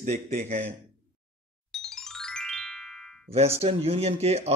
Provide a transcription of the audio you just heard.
देखते हैं। Western union के।